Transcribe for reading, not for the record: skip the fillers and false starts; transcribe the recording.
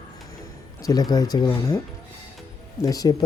ചില കാഴ്ചകളാണ്. പക്ഷേ ഇപ്പോൾ.